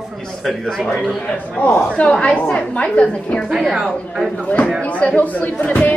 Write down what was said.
He said he doesn't want to. So I said, Mike doesn't care who the hell he lives with. He said he'll sleep in a damn.